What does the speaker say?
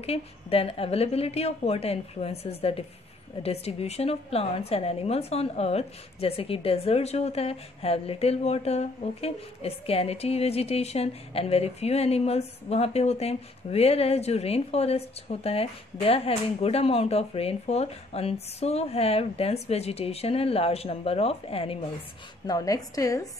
Okay, then availability of water influences the distribution of plants and animals on earth. जैसे कि desert जो होता है have little water, okay, scanty vegetation and very few animals वहाँ पे होते हैं। Whereas जो rain forest होता है they are having good amount of rainfall and so have dense vegetation and large number of animals. Now next is